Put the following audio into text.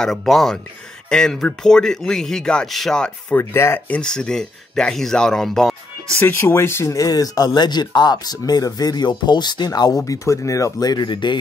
A bond. And reportedly, he got shot for that incident that he's out on bond. Situation is, Alleged Oppz made a video posting. I will be putting it up later today.